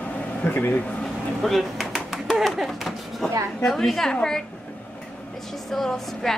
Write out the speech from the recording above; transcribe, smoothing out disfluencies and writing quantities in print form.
Look at me. We're good. Yeah, nobody got hurt. It's just a little scratch.